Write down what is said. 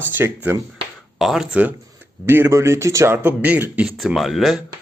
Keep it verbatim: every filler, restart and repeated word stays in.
Çektim. Artı bir bölü iki çarpı bir ihtimalle.